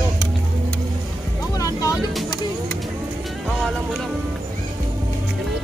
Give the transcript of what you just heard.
Oh, wala tao dyan. Akala mo lang.